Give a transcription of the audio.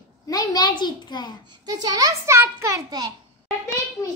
नहीं, मैं जीत गया। तो चलो स्टार्ट करते हैं।